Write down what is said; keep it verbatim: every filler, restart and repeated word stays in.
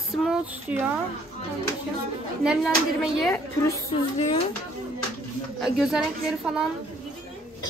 Smooth diyor. Nemlendirmeyi, pürüzsüzlüğü, gözenekleri falan.